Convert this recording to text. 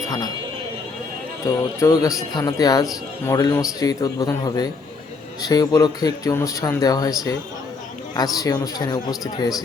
থানা। তো চৌগাছা থানাতে আজ মডেল মসজিদ উদ্বোধন হবে, সেই উপলক্ষে একটি অনুষ্ঠান দেওয়া হয়েছে। আজ সেই অনুষ্ঠানে উপস্থিত হয়েছে।